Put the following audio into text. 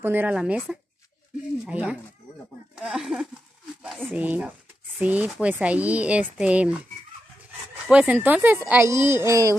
Poner a la mesa. Allá. Sí, sí, pues ahí, pues entonces ahí.